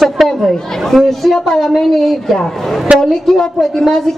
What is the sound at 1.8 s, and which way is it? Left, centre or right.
A woman's voice, centre.